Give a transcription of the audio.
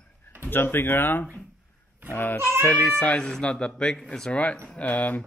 Jumping around. Telly size is not that big, it's alright.